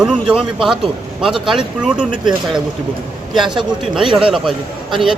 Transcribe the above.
म्हणून जेव्हा मी पाहतो, माझं काळीज पिळवटून निघतं ह्या सगळ्या गोष्टी बघून की अशा गोष्टी नाही घडायला पाहिजे आणि.